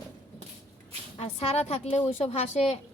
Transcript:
আর সারা থাকলে ওইসব হাঁসে।